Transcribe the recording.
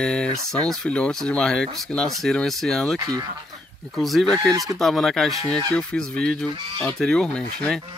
São os filhotes de marrecos que nasceram esse ano aqui. Inclusive aqueles que estavam na caixinha que eu fiz vídeo anteriormente, né?